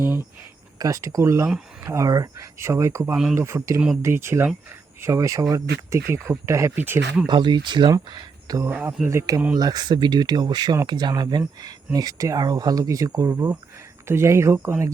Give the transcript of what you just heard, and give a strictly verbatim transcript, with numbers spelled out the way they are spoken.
কাজটি করলাম। আর সবাই খুব আনন্দ ফুর্তির মধ্যেই ছিলাম, সবাই সবার দিক থেকে খুবটা হ্যাপি ছিলাম, ভালোই ছিলাম। তো আপনাদের কেমন লাগছে ভিডিওটি অবশ্যই আমাকে জানাবেন। নেক্সটে আরও ভালো কিছু করব। তো যাই হোক, অনেক।